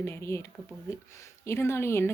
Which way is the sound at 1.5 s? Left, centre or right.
Left.